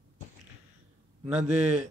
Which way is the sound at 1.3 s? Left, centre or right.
Right.